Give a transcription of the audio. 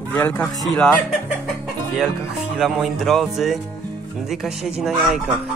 Wielka chwila. Wielka chwila, moi drodzy. Indyka siedzi na jajkach.